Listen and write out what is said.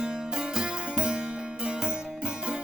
(no speech)